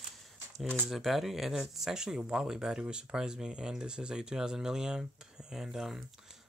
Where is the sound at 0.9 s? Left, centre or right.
Centre.